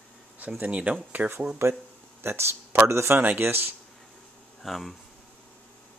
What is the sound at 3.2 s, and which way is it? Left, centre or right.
Speech, right.